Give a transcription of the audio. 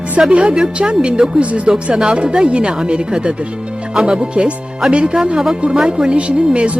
Sabiha Gökçen 1996'da yine Amerika'dadır. Ama bu kez Amerikan Hava Kurmay Koleji'nin mezunu.